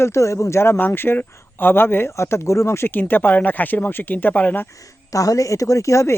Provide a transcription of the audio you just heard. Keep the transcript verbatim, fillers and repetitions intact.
ফেলতো এবং যারা মাংসের অভাবে, অর্থাৎ গরুর মাংস কিনতে পারে না, খাসির মাংস কিনতে পারে না, তাহলে এতে করে কী হবে?